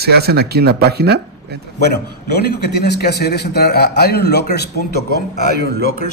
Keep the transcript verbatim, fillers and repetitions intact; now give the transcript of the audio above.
Se hacen aquí en la página. Bueno, lo único que tienes que hacer es entrar a iron lockers punto com, iron lockers.